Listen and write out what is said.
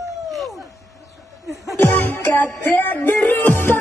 Got Federico.